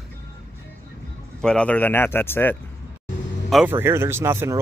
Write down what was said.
But other than that, that's it. Over here, there's nothing really.